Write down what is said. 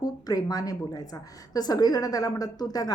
खूप प्रेमाने बोलायचा. तर सगळेजण त्याला म्हणतात, तू त्या.